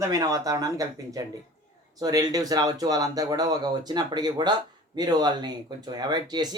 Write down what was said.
వాతావరణాన్ని కల్పించండి. So relatives రావచ్చు, వాళ్ళంతా కూడా ఒక వచ్చినప్పటికీ కూడా మీరు వాళ్ళని కొంచెం అవాయిడ్ చేసి.